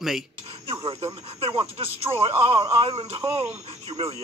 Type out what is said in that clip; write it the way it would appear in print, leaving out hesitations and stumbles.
Me. You heard them. They want to destroy our island home. Humiliate.